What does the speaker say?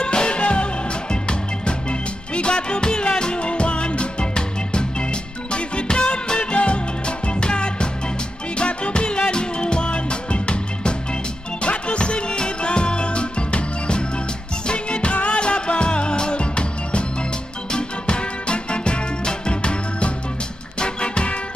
Down, we got to build a new one. If it tumble down flat, we got to build a new one. Got to sing it out, sing it all about.